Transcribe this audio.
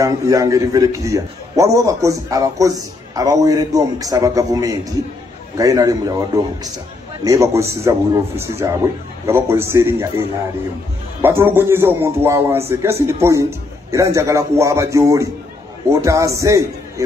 Yange eri very clear. Waliwo abakozi abaweereddwa omukisa ba gavumenti nga NRM yawadde omukisa, naye bakozeseza bubi ofiisi zaabwe nga bakozesa erinnya NRM, batulugunyiza omuntu wa wansi. Case in point, era njagala kuwaaba gy'oli otaase.